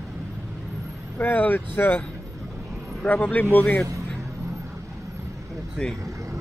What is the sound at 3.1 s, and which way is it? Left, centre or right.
Speech, left.